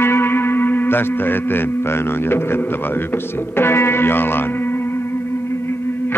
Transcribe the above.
Tästä eteenpäin on jatkettava yksin, jalan.